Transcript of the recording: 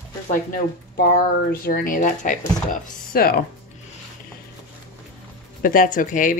There's like no bars or any of that type of stuff. So, but that's okay.